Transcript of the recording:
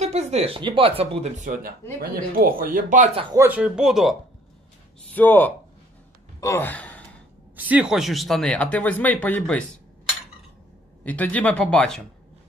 Ти пиздиш, їбаться будем сьогодні. Мені Не будем. Похуй, їбаться хочу і буду. Все. Ох. Всі хочуть штани, а ти візьми і поїбись. І тоді ми побачимо.